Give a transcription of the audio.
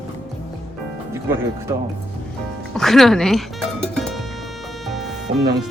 입구가 되게 크다. 그러네. 엄랑.